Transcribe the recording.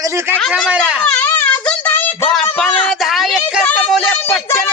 लागली काय थांबायला? अजून 10 एकर बापानं 10 एकर कमवले पट्ट्यानं.